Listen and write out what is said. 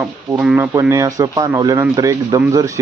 पूर्णपणे असं पाणवल्यानंतर एकदम जर्सी.